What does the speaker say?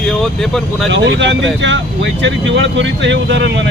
हो, ते पण कुणाचे राहुल तरी पुत्र आहेत. गांधींच्या वैचारिक दिवाळखोरीचं हे उदाहरण.